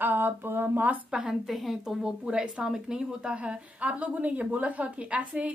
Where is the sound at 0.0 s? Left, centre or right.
Right.